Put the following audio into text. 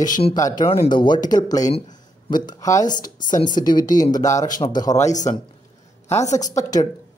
Pattern in the vertical plane with highest sensitivity in the direction of the horizon. As expected,